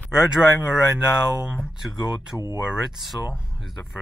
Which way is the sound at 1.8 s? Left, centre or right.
Centre.